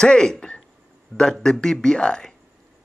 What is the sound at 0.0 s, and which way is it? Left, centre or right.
Speech, centre.